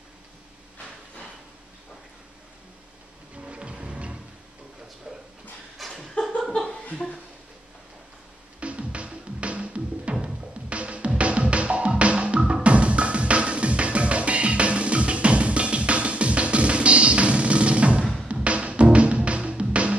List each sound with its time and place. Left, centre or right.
3.3 s music: right
5.8 s a sound: centre
8.5 s music: right